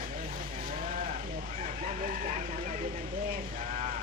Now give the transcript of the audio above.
น้ำลงจากสาวน้อยเพชรบ้านแพง จ้า